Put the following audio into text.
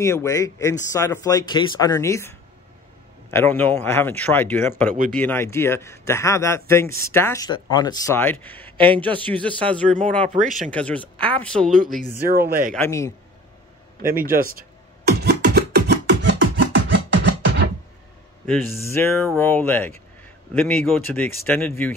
Away inside a flight case underneath. I don't know, I haven't tried doing that, but it would be an idea to have that thing stashed on its side and just use this as a remote operation, because there's absolutely zero lag. I mean, let me just, there's zero lag. Let me go to the extended view.